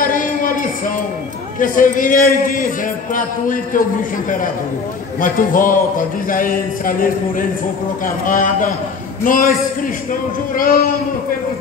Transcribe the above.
Uma lição que servir ele diz é para tu e teu bicho imperador. Mas tu volta, diz a ele, se a lei por ele for proclamada, nós cristãos juramos pelos